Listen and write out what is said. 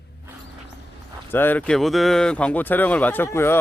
자, 이렇게 모든 광고 촬영을 마쳤고요.